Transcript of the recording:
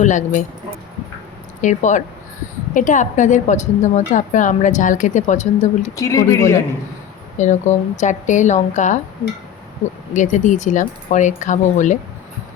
লাগবে। এরপর এটা আপনাদের পছন্দ মতো, আমরা ঝাল খেতে পছন্দ করি বলে এরকম 4টে লঙ্কা গেঁথে দিয়েছিলাম পরে খাবো বলে।